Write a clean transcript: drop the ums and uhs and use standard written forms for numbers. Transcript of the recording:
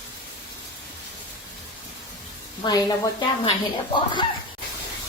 ไหม้แล้วบ่จ้า ไหม้แล้วบ่